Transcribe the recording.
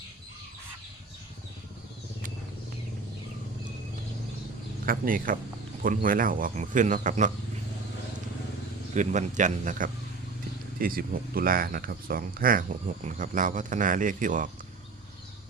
ครับนี่ครับผลหวยเล่าออกมาขึ้นเนาะครับเนาะ คืนวันจันทร์นะครับ ที่ 16 ตุลานะครับ2566นะครับลาวพัฒนาเลขที่ออก